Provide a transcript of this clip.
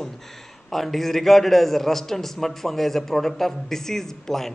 And is regarded as rust and smut fungi as a product of disease plant.